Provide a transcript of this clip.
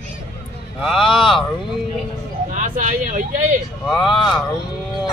हाँ। कहाँ से आई है भैया ये? हाँ।